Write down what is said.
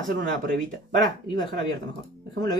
Hacer una pruebita. Pará, iba a dejar abierto mejor. Dejémoslo.